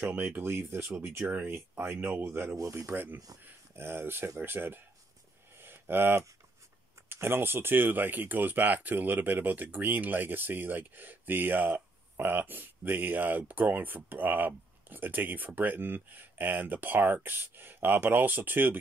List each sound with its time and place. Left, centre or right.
0.1 s speech: right
5.6 s a sound: right
7.1 s speech: right